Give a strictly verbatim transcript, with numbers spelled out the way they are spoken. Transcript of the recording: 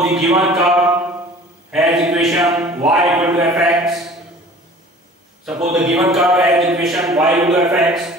The given curve has equation y equal to fx. Suppose the given curve has equation y equal to fx.